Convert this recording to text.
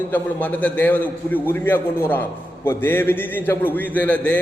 சம்பளம் மரணத்தை தேவ உரிமையாக கொண்டு வரான். இப்போ தேவநீதியின் சம்பளம் உயிர்.